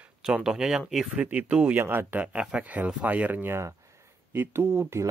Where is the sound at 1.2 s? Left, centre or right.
Centre.